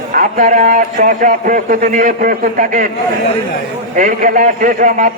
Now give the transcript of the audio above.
আপনারা স্ব স্ব প্রস্তুতি নিয়ে প্রস্তুত থাকেন। এই খেলা শেষ হওয়া মাত্র।